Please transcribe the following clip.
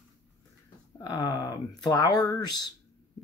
Flowers.